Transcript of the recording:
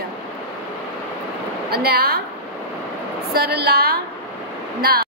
અને આ સરલા.